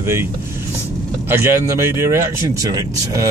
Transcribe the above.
Again, the media reaction to it.